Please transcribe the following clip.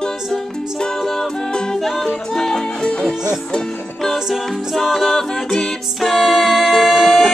Bosoms all over the place. Bosoms all over deep space.